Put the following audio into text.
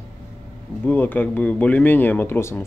Было как бы более-менее матросом.